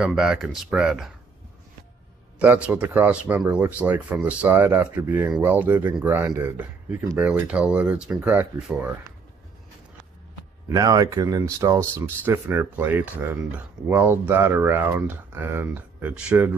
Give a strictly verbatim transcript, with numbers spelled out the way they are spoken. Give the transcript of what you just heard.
Come back and spread. That's what the cross member looks like from the side after being welded and grinded. You can barely tell that it's been cracked before. Now I can install some stiffener plate and weld that around, and it should